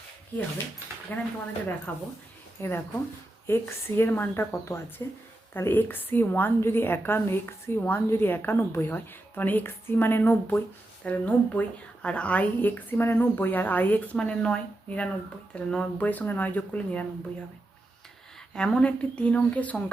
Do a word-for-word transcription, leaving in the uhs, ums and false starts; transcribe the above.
কী হবে এখানে আমি তোমাদেরকে দেখাবো। এ দেখো, এক্স সি এর মানটা কত আছে? তাহলে x C one যদি একান্ন, x C one যদি একানব্বই হয়, তার মানে এক্স সি মানে নব্বই, তাহলে নব্বই আর I x C মানে নব্বই আর I x মানে নয়, নিরানব্বই। তাহলে নব্বইয়ের সঙ্গে নয় যোগ করলে নিরানব্বই হবে। এমন একটি তিন অঙ্কের সংখ্যা।